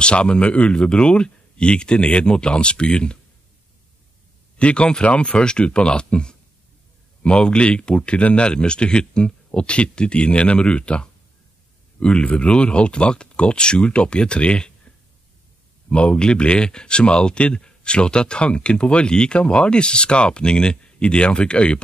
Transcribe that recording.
Sammen med Ulvebror gikk de ned mot landsbyen. De kom fram først utpå natten. Mowgli gikk bort til den nærmeste hytten og tittet inn gjennom ruta. Ulvebror holdt vakt godt skjult oppi et tre. Mowgli ble, som alltid, slått av tanken på hvor lik han var disse skapningene idet han fikk øye på.